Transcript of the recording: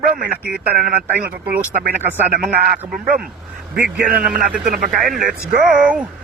May nakita na naman tayong natutulog sa tabi ng kalsada, mga kabrum. Bigyan na naman natin ito ng pagkain. Let's go!